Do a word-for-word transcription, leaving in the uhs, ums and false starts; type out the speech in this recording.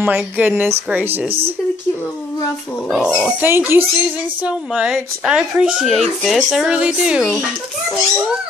My goodness gracious. Look at the cute little ruffles. Oh, thank you, Susan, so much. I appreciate this. I really do. Sweet. Oh.